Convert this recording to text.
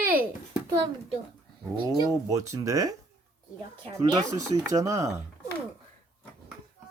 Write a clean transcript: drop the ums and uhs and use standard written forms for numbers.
도와도 오, 멋진데? 이렇게 하면 둘 다 쓸 수 있잖아. 응.